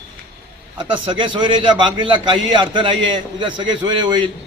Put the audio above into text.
आता सगळे सोयरेच्या मागणीला काहीही अर्थ नाही आहे. उद्या सगळे सोयरे होईल.